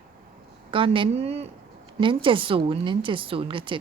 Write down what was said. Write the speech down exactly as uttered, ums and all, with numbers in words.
ก็เน้น เน้น เจ็ดสิบ เน้น เจ็ดสิบ กับ